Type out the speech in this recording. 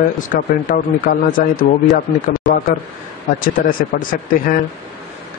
उसका print out निकालना चाहें तो वो भी आप निकलवा कर अच्छी तरह से पढ़ सकते हैं।